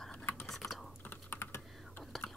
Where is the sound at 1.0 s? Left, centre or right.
Left.